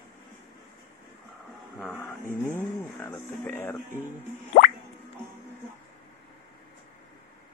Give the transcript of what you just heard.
Nah, ini ada TVRI.